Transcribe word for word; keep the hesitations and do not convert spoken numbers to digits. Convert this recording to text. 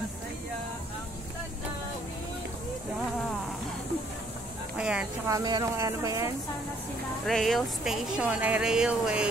Yeah. Ayan, tsaka merong ano ba yan? Rail station, ay railway.